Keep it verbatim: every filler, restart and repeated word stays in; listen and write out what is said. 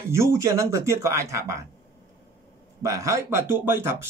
យូរជាងនឹងទៅទៀតក៏អាចថាបាន។ បាទ ហើយបើទោះបីថា